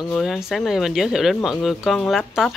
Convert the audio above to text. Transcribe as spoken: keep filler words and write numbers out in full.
Mọi người ha, sáng nay mình giới thiệu đến mọi người con laptop.